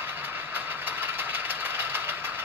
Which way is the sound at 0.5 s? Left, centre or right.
Right.